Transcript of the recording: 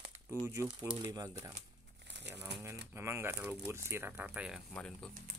75 gram. Ya memang nggak terlalu gurih sih rata-rata ya yang kemarin tuh.